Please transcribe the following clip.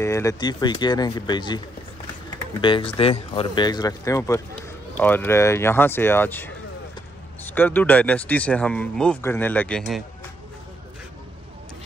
लतीफ़ भाई कह रहे हैं कि भाई जी बैग्स दें और बैग्स रखते हैं ऊपर। और यहाँ से आज स्कर्दू डायनेस्टी से हम मूव करने लगे हैं।